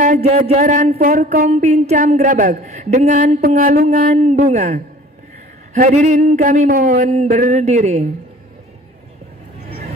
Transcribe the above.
Jajaran Forkompincam Grabag dengan pengalungan bunga. Hadirin kami mohon berdiri.